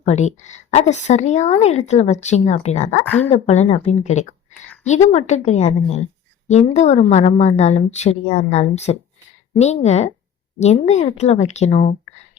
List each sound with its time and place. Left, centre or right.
0.0 s a woman's voice: left